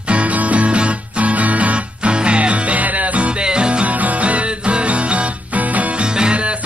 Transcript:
I've had better stairs in the village, better.